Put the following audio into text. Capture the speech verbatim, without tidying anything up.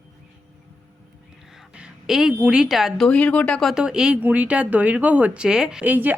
এই গুঁড়িটার দৈর্ঘ্যটা কত? এই গুঁড়িটার দৈর্ঘ্য হচ্ছে এই যে।